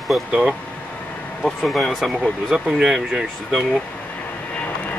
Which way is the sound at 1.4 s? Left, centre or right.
Centre.